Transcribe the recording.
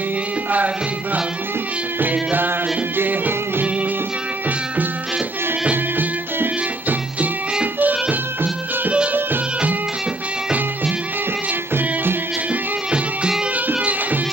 Ari bau edan de huni.